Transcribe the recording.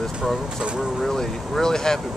This program, so we're really, really happy.